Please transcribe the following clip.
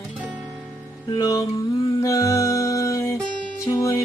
ลมเอ่ยช่วย